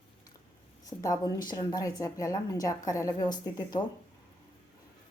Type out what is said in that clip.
असं दाबून मिश्रण भरायचं आहे आपल्याला, म्हणजे आकार याला व्यवस्थित येतो.